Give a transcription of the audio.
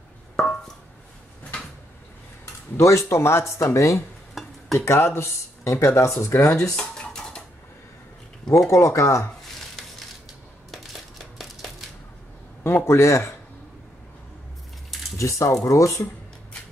Dois tomates também picados em pedaços grandes. Vou colocar uma colher de sal grosso.